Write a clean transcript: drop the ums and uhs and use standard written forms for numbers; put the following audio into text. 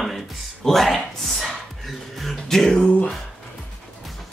Comments. Let's do.